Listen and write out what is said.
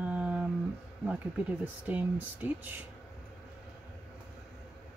like a bit of a stem stitch.